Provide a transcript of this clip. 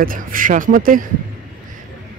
В шахматы.